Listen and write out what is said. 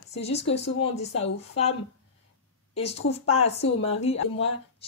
C'est juste que souvent on dit ça aux femmes et je trouve pas assez aux maris. Et moi,